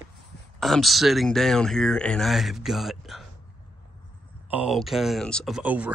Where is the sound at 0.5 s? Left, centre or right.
Centre.